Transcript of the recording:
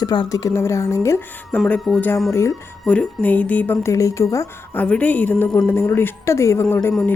പ്രാർത്ഥിക്കുന്നവരാണെങ്കിൽ നമ്മുടെ പൂജാമുറിയിൽ ഒരു നെയ്ദീപം തെളിയിക്കുക. അവിടെ ഇരുന്നു കൊണ്ട് നിങ്ങളുടെ ഇഷ്ട ദൈവങ്ങളുടെ മുന്നിൽ.